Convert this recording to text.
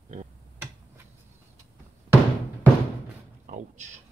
Ouch.